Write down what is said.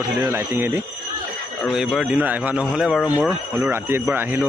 উঠি দিলে লাইটিঙেদি। আৰু এইবাৰ দিনত আহিবা নহ'লে বাৰু মোৰ, হ'লেও ৰাতি একবাৰ আহিলোঁ।